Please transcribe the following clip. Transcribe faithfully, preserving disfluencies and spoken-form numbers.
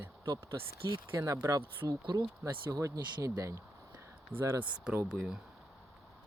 Тобто скільки набрав цукру на сьогоднішній день. Зараз спробую.